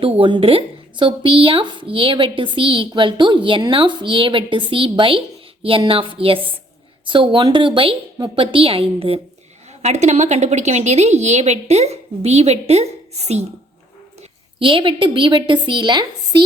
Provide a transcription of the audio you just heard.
To 1. So P of A வெட்டு C equal to n of A வெட்டு C by n of S. So 1/35. அடுத்து நம்ம கண்டுபிடிக்க வேண்டியது ஏ வெட்டு பி வெட்டு சி. ஏ வெட்டு பி வெட்டு சியில் சி.